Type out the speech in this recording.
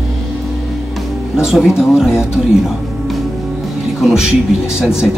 La sua vita ora è a Torino, irriconoscibile, senza età.